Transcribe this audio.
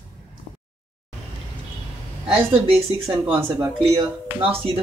As the basics and concept are clear, now see the